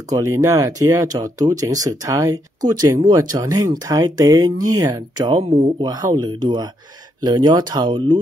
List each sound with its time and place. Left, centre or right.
0.1 s speech: centre